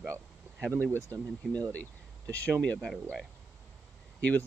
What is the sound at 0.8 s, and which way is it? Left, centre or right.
Speech, left.